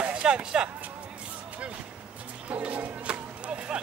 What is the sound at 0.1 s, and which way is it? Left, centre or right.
Speech, centre.